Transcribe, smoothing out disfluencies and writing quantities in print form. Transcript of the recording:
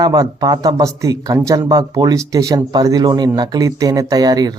హైదరాబాద్ పాత బస్తీ Kanchanbagh police station పరిధిలోని నకిలీ తేనె తయారీ.